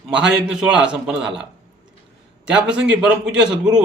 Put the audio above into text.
महायज्ञ सोहळा संपन्न झाला. त्याप्रसंगी परमपूज्य सद्गुरू.